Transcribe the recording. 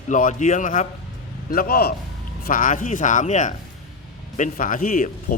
หลอดเยื้องนะครับ แล้วก็ฝาที่3เนี่ย เป็นฝาที่ผม